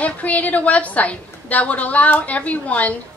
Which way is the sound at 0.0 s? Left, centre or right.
Left.